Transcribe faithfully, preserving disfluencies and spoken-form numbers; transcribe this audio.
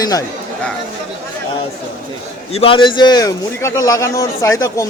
নাই। হ্যাঁ। আচ্ছা, এবার এই যে মুড়ি কাটা লাগানোর চাহিদা কম।